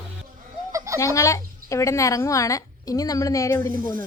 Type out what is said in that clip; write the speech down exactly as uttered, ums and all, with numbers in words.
ഞങ്ങൾ ഇവിടെ നിന്ന് ഇറങ്ങുവാണ്. ഇനി നമ്മൾ നേരെ എവിടെയെങ്കിലും പോകുന്നു.